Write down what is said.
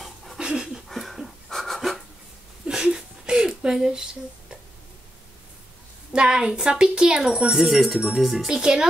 Mas é chato. Dai, só pequeno eu consigo. Desisto, Gu, desisto. Pequeno.